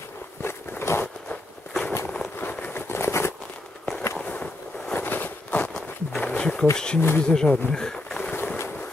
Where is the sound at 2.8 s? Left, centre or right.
Left.